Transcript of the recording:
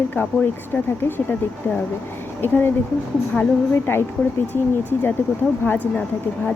কাপড় এক্সট্রা থাকে সেটা দেখতে হবে। এখানে দেখুন খুব ভালোভাবে টাইট করে পেঁচিয়ে নিয়েছি যাতে কোথাও ভাঁজ না থাকে। ভাঁজ।